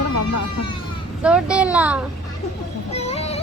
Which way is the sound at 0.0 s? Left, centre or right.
Left.